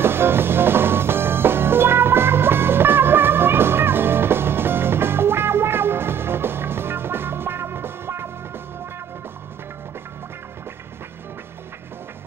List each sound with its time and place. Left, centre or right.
0.0 s music: right